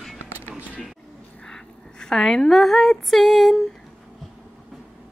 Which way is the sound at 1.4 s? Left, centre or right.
Centre.